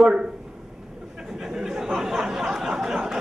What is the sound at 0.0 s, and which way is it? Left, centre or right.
Speech, centre.